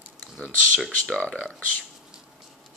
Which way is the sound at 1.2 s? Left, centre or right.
Left.